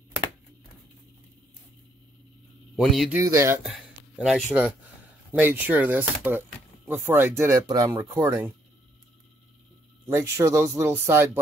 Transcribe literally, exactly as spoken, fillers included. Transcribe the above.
When you do that, and I should have made sure of this but before I did it, but I'm recording, make sure those little side buttons